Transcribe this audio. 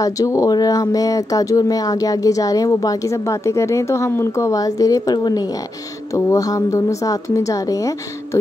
काजू और मैं आगे आगे जा रहे हैं, वो बाकी सब बातें कर रहे हैं, तो हम उनको आवाज़ दे रहे हैं पर वो नहीं आए, तो वो हम दोनों साथ में जा रहे हैं। तो।